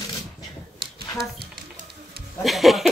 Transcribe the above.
Pass.